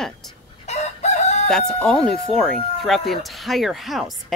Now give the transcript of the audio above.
That's all new flooring throughout the entire house.